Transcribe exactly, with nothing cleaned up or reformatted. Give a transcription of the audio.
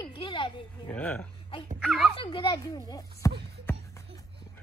Good at it. Yeah. I, I'm also good at doing this.